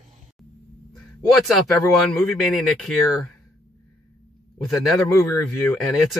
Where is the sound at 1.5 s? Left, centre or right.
Centre.